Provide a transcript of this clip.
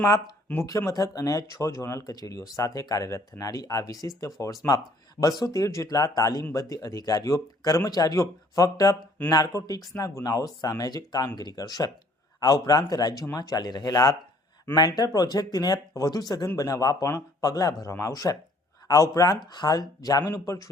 મુખ્ય મથક અને છ ઝોનલ કચેરીઓ સાથે કાર્યરત થનારી આ વિશિષ્ટ ફોર્સમાં 213 જેટલા તાલીમબદ્ધ અધિકારીઓ, કર્મચારીઓ ફક્ત નાર્કોટિક્સના ગુનાઓ સામે જ કામગીરી કરશે. આ ઉપરાંત રાજ્યમાં ચાલી રહેલા મેન્ટર પ્રોજેક્ટને વધુ સઘન બનાવવા પણ પગલાં ભરવામાં આવશે. આ ઉપરાંત હાલ જામીન ઉપર